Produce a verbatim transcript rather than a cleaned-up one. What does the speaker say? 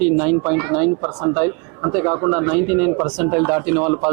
Nine point nine percentile, అంతేకాకుండా ninety nine percentile దాటిన వాళ్ళు.